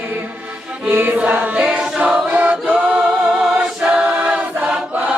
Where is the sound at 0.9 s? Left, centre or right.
Right.